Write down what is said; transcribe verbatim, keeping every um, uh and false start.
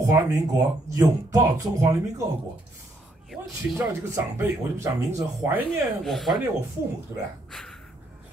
华民国，拥抱中华人民共和国。我请教这个长辈，我就不讲名字，怀念我怀念我父母，对不对？